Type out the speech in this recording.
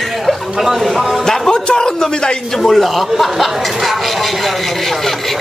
나 뭐 저런 놈이 다 인지 몰라.